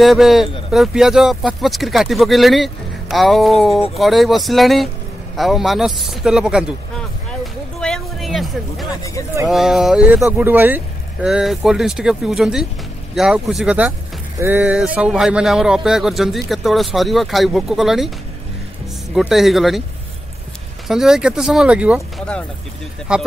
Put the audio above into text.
ଏବେ ପୁରା ପିଆଜ ପଚ ପଚ କରି କାଟି ପକେଇଲେଣି, ଆଉ କଡ଼େଇ ବସିଲାଣି, ଆଉ ମାନସ ତେଲ ପକାନ୍ତୁ। ଇଏ ତ ଗୁଡୁ ଭାଇ କୋଲ୍ଡ ଡ୍ରିଙ୍କସ୍ ଟିକେ ପିଉଛନ୍ତି, ଯାହା ହଉ ଖୁସି କଥା। ଏ ସବୁ ଭାଇମାନେ ଆମର ଅପେକ୍ଷା କରିଛନ୍ତି କେତେବେଳେ ସରିବ, ଖାଇ ଭୋକ କଲାଣି, ଗୋଟେ ହେଇଗଲାଣି। ସଞ୍ଜୟ ଭାଇ, କେତେ ସମୟ ଲାଗିବ? ହାଫ।